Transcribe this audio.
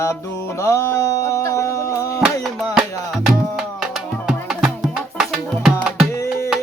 জাদু নয়, মায়া নয়, সোহাগে।